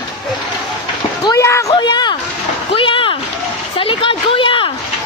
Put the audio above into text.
Kuya! Kuya! Kuya! Sa likod, kuya!